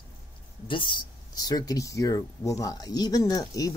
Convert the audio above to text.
This circuit here will not, even